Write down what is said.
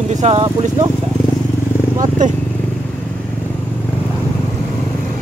Hindi sa pulis, no? Mate.